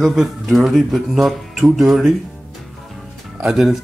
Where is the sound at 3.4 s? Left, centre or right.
Centre.